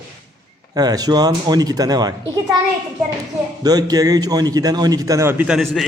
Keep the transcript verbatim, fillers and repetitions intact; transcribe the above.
Evet, şu an on iki tane var. İki tane getir Kerem, iki. dört kere üç on ikiden on iki tane var. Bir tanesi de